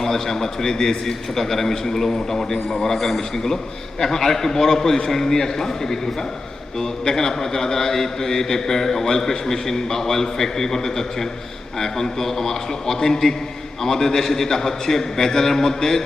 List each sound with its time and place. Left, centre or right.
0.0 s a man's voice: centre
7.0 s a man's voice: centre